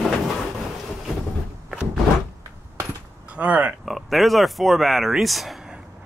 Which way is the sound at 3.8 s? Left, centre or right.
Centre.